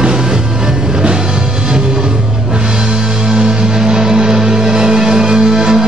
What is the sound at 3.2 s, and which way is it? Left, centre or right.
Music, right.